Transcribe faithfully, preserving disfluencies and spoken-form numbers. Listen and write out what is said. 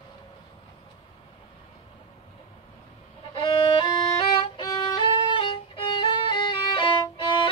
(no speech)